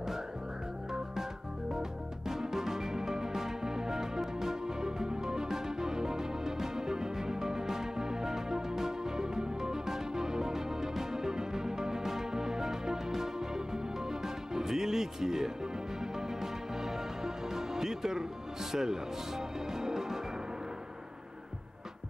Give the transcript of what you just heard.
Великие. Питер Селлерс.